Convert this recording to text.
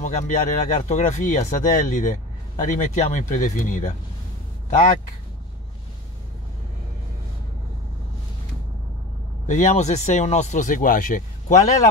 Cambiare la cartografia, satellite, la rimettiamo in predefinita. Tac. Vediamo se sei un nostro seguace. Qual è la